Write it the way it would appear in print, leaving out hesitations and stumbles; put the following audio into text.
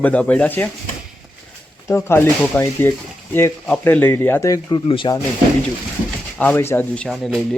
બધા પડ્યા છે. તો ખાલી ખોખા અહીંથી એક એક આપણે લઈ લઈએ. આ તો એક તૂટલું છે, આને બીજું આ ભાઈ સાજુ છે, આને લઈ લઈએ.